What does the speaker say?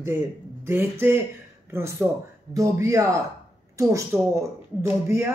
Gde dete prosto dobija to što dobija.